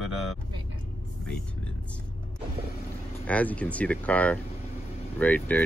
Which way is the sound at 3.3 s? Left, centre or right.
Centre.